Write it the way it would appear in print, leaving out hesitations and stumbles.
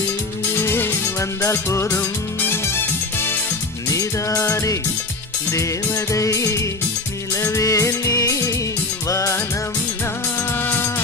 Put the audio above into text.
வந்தால் போதும் நீதானே தேவதை, நிலவே நீ வானம் நான்.